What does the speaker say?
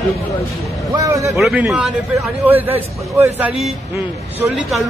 Olobi nini? Oyo ezali Joli.